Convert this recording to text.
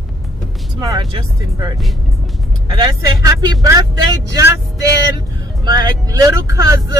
Tomorrow, Justin's birthday. I gotta say happy birthday, Justin, my little cousin.